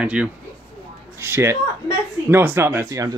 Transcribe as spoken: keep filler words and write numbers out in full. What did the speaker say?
You. Shit. It's not messy. No, it's not messy. I'm just.